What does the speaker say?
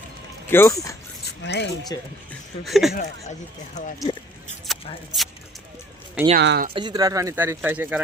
કેવું? અહીંયા અજીત રાઠવાની તારીફ થાય છે કારણ.